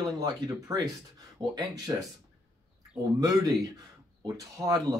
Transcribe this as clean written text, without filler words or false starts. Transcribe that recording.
Feeling like you're depressed or anxious or moody or tired and